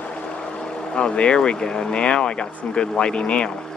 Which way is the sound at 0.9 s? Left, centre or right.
Left.